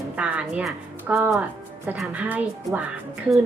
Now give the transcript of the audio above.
น้ำตาลเนี่ยก็จะทำให้หวานขึ้น